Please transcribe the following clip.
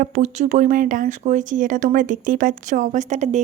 প্রচুর পরিমাণে ডান্স করেছি, যেটা তোমরা দেখতেই পাচ্ছ অবস্থাটা।